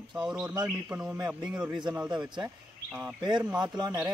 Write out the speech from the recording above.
So அவர் ஒரு நாள் meet பண்ணுவோமே அப்படிங்கிற ஒரு ரீசனால் தான் வச்சேன். பேர் மாற்றலாம் நிறைய.